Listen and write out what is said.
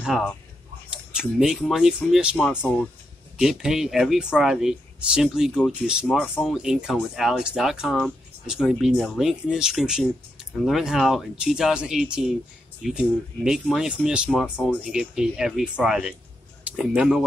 How to make money from your smartphone, get paid every Friday. Simply go to smartphoneincomewithalex.com. It's going to be in the link in the description, and learn how in 2018 you can make money from your smartphone and get paid every Friday. Remember what